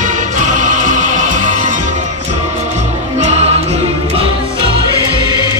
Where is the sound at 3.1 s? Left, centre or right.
Right.